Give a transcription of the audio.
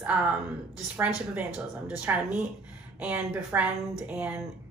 Just friendship evangelism, just trying to meet and befriend and